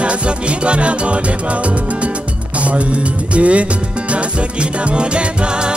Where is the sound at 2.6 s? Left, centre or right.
Right.